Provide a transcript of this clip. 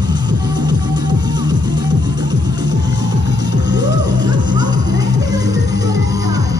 Look how flexible the students are.